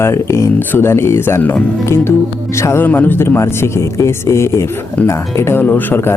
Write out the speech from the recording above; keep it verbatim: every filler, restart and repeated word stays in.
In Sudan is unknown. কিন্তু সাধারণ মানুষদের মারছে কে? S A F না, এটা হলো সরকার।